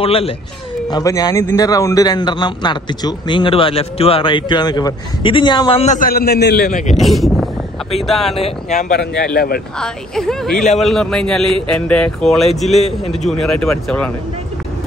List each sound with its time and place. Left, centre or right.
0.0 s a man's voice: centre
7.0 s speech: centre
8.5 s speech: left
9.8 s speech: centre